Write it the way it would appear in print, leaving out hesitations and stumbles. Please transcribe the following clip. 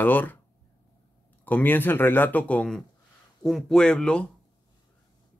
Comienza el relato con un pueblo.